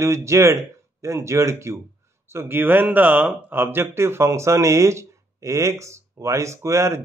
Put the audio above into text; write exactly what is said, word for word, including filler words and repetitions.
Z, then Z cube. So given the objective function is x y square.